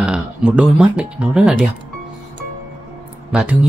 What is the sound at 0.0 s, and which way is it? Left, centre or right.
Speech, centre.